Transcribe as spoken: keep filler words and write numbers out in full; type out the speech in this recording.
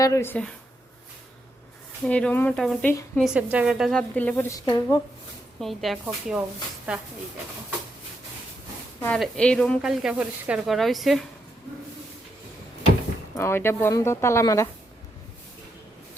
রয়েছে এই রুম মোটামুটি নিচের জায়গাটা ঝাঁপ দিলে পরিষ্কার হবো। এই দেখো কি অবস্থা, এই দেখো। আর এই রুম কালকে পরিষ্কার করা হয়েছে। ওইটা বন্ধ, তালা মারা।